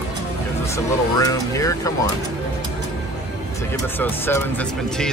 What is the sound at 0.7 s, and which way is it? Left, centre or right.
Speech, centre.